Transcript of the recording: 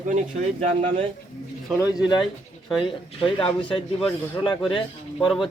Iconic শহীদ, যার নামে 16 জুলাই শহীদ আবু সাইদ দিবস ঘোষণা করে পরবর্তী।